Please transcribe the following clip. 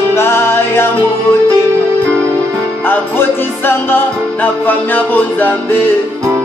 Ngai ya motema akotisanga na famille ya bonzambe.